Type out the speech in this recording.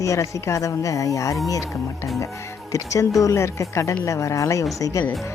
ரசிக்காதவங்க யாருமே இருக்க மாட்டாங்க. திருச்செந்தூரில் இருக்க கடலில் வர அலையோசைகள்.